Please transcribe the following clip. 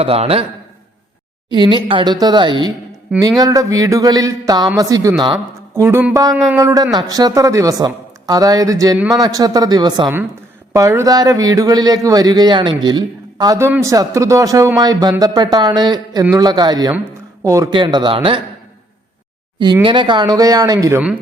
അതാണ്. ഇനി അടുത്തതായി നിങ്ങളുടെ വീടുകളിൽ താമസിക്കുന്ന കുടുംബാംഗങ്ങളുടെ നക്ഷത്ര ദിവസം, അതായത് ജന്മനക്ഷത്ര ദിവസം പഴുതാര വീടുകളിലേക്ക് വരികയാണെങ്കിൽ അതും ശത്രുദോഷവുമായി ബന്ധപ്പെട്ടാണ് എന്നുള്ള കാര്യം ഓർക്കേണ്ടതാണ്. ഇങ്ങനെ കാണുകയാണെങ്കിലും